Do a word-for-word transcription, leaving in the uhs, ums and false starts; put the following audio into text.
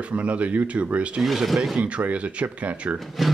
From another YouTuber is to use a baking tray as a chip catcher.